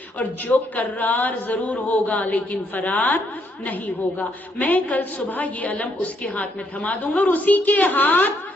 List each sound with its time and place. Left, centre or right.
0.2 s a woman's voice: left